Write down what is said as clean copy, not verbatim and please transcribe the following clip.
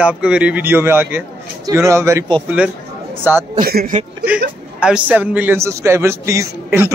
आपको मेरी वीडियो में आके, you know I am very popular. साथ I have 7 million subscribers, please.